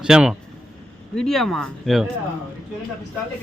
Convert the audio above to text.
શેમાં? વિડીયોમાં. એવું.